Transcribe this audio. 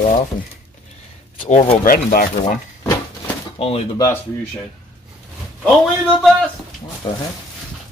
Off and it's Orville Redenbacher one. Only the best for you, Shane. Only the best! What the heck?